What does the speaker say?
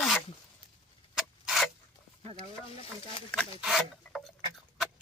हमने पंचायत में बैठे।